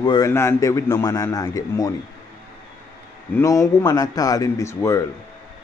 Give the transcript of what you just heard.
World nah deh wid no man and nah get money. No woman at all in this world.